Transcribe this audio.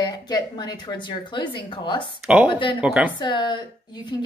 Get money towards your closing costs. Oh, but then okay. Also you can